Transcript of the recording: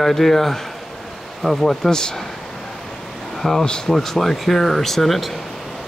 Idea of what this house looks like here, or Senate.